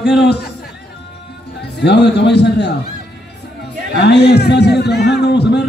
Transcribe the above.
Vaqueros. Cuidado, el caballo se enredado. Ahí está, sigue trabajando, vamos a ver.